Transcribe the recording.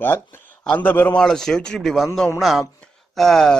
அந்த பெருமாளை சேவிச்சுட்டு இப்படி வந்தோம்னா.